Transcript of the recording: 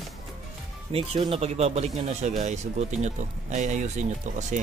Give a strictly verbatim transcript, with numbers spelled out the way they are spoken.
Make sure na pag ibabalik nyo na siya guys, hugutin nyo to, ay ayusin nyo to kasi.